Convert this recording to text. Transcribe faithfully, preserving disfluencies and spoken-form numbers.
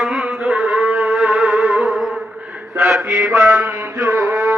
Sakibanju.